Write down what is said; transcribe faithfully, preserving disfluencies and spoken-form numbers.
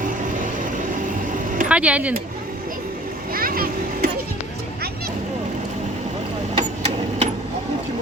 Hadi Alin.